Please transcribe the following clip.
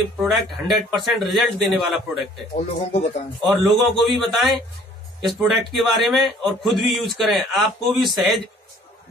Product 100% result देने वाला product है। और लोगों को बताएं, और लोगों को भी बताएं इस प्रोडक्ट के बारे में और खुद भी यूज करें। आपको भी सहज।